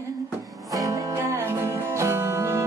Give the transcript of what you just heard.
背中に。